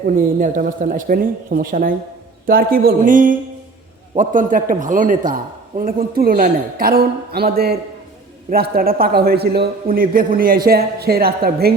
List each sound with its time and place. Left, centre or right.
0.2 s a man's voice: right